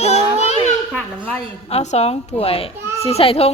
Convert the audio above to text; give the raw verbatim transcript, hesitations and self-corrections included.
ข้างน้ำไล่ เอาสองถ้วยสิใส่ทง